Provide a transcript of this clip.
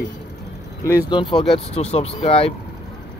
Please don't forget to subscribe.